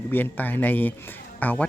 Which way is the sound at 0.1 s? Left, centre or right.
Left.